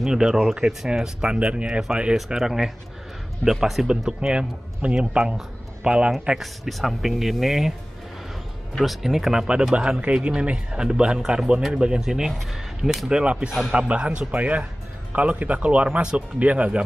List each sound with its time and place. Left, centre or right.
0.0 s speech: centre
6.4 s speech: centre
8.8 s speech: centre
12.3 s speech: centre
13.2 s speech: centre